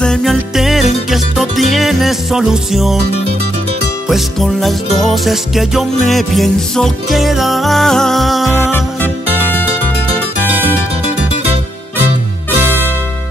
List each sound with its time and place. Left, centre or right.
0.0 s music: centre
4.1 s music: centre